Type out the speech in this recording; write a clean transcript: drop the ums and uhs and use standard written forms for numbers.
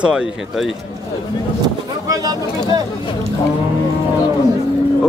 Só aí, gente, aí.